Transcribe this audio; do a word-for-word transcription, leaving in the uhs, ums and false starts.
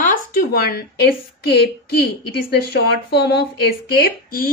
Last one, escape key. It is the short form of escape. E.